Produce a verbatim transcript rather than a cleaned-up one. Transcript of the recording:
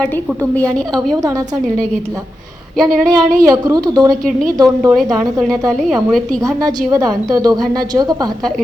कुटुंबियांनी अवयवदानाचा निर्णय घेतला. या निर्णयाने यकृत, दोन किडनी, दोन डोळे दान करण्यात आले. यामुळे तिघांना जीवदान तर दोघांना जग पाहता.